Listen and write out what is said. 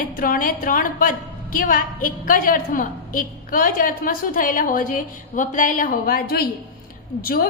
ત્રણે ત્રણ પદ કેવા? એક જ અર્થમાં શું થયેલા હોવા જોઈએ? વપરાયેલા હોવા જોઈએ. જો.